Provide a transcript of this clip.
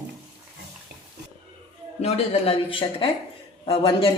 ನೋಡಿದ್ರಲ್ಲ ವೀಕ್ಷಕರೇ, ಒಂದೇ.